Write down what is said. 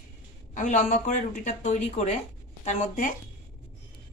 আমি লম্বা করে রুটিটা তৈরি করে তার মধ্যে।